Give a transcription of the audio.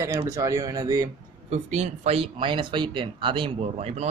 கண்டுபிடிச்ச வேல்யூ என்னது? 15 5 -5 10, அதையும் போடுறோம். இப்போ நம்ம.